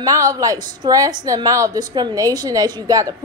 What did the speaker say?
Amount of like stress, the amount of discrimination that you got to